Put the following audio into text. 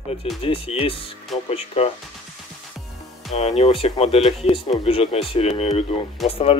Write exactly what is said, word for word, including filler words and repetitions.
Кстати, здесь есть кнопочка, не во всех моделях есть, но в бюджетной серии имею в виду. Восстановление.